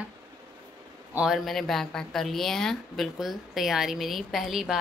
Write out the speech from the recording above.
और मैंने bag pack कर लिए हैं, बिल्कुल तैयारी मेरी पहली बार।